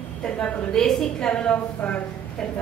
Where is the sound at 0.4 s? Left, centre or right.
Centre.